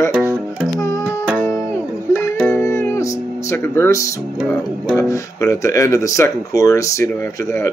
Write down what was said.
Second verse, but at the end of the second chorus, you know, after that.